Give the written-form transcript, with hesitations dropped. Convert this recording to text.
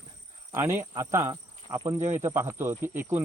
आणि आता आपण जेव्हा इथं पाहतो की एकूण.